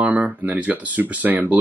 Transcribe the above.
Armor, and then he's got the Super Saiyan Blue.